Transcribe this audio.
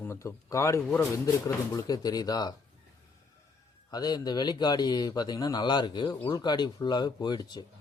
காடி பூரா வெந்திருக்கிறது உங்களுக்கே தெரியுதா? அதே இந்த வெளிக்காடி பார்த்திங்கன்னா நல்லாயிருக்கு, உள்காடி ஃபுல்லாகவே போயிடுச்சு.